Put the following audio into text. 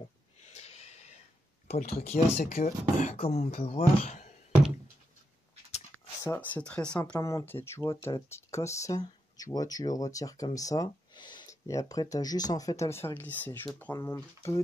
Pour le truc qu'il y a, c'est que, comme on peut voir, ça c'est très simple à monter. Tu vois, tu as la petite cosse, tu vois, tu le retires comme ça. Et après, tu as juste en fait à le faire glisser. Je vais prendre mon petit.